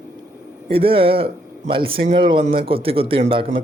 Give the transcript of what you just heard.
ഇത് മത്സ്യങ്ങൾ വന്ന് കൊത്തി കൊത്തി ഉണ്ടാക്കുന്ന.